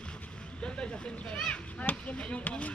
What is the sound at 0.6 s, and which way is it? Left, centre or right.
Vehicle, left.